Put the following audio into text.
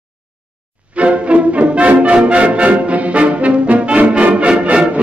(no speech)